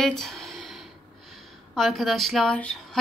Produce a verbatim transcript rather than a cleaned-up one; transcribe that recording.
Evet arkadaşlar.